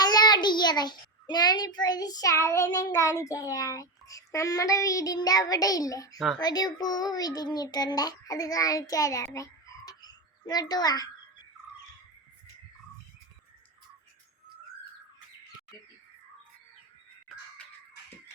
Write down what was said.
Hello ഡിയറെ, ഞാനിപ്പോ ഒരു സാധനം കാണിച്ചു തരാവേ. നമ്മുടെ വീടിന്റെ അവിടെ ഇല്ലേ ഒരു പൂ വിരിഞ്ഞിട്ടുണ്ട്, അത് കാണിച്ചു തരാവേ. ഇങ്ങോട്ട് വാ.